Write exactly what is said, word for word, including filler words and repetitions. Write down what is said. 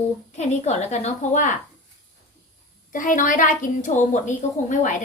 แค่นี้ก่อนแล้วกันเนาะเพราะว่า จะให้น้อยได้กินโชว์หมดนี้ก็คงไม่ไหว